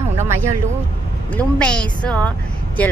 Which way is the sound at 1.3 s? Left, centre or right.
Centre.